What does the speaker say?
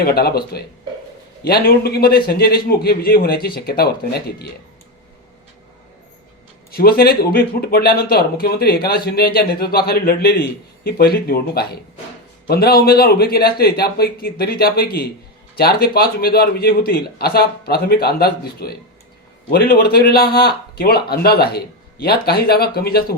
गटाला बसतोय. या निवडणुकीमध्ये संजय देशमुख हे विजयी होण्याची शक्यता वर्तवण्यात येते. शिवसेनेत उभी फूट पडल्यानंतर मुख्यमंत्री एकनाथ शिंदे यांच्या नेतृत्वाखाली लढलेली ही पहिलीच निवडणूक आहे. 15 उमेदवार उभे केले असले तरी त्यापैकी 4 ते 5 उमेदवार विजयी होतील असा प्राथमिक अंदाज दिसतोय. वरील वर्तवलेला हा केवळ अंदाज आहे. यात काही जागा कमी जास्त.